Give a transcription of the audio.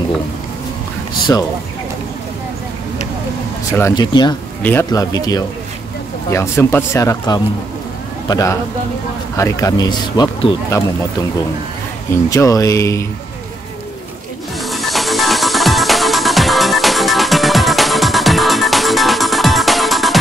So, selanjutnya lihatlah video yang sempat saya rakam pada hari Kamis waktu tamu mau tunggung. Enjoy!